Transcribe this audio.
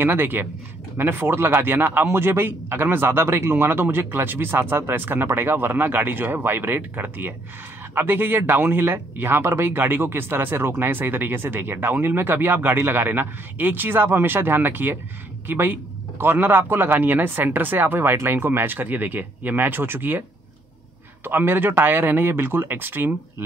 ना देखिए मैंने फोर्थ लगा दिया ना। अब मुझे भाई अगर मैं ज़्यादा ब्रेक लूंगा ना तो मुझे क्लच भी साथ साथ प्रेस करना पड़ेगा, वरना गाड़ी जो है वाइब्रेट करती है। अब देखिए ये डाउन हिल है, यहाँ पर भाई गाड़ी को किस तरह से रोकना है सही तरीके से। देखिए डाउन हिल में कभी आप गाड़ी लगा रहे ना, एक चीज़ आप हमेशा ध्यान रखिए कि भाई कॉर्नर आपको लगानी है ना, सेंटर से आप वाइट लाइन को मैच करिए। देखिए ये मैच हो चुकी है। तो अब मेरे जो टायर है ना ये बिल्कुल एक्सट्रीम।